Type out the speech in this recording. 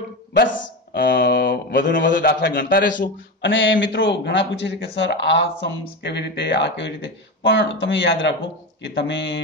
બસ, વધુ ને વધુ દાખલા ગણતા રહેશું. અને મિત્રો, ઘણા પૂછે છે કે સર, આ સમ્સ કેવી રીતે, આ કેવી રીતે? પણ તમે યાદ રાખો કે તમે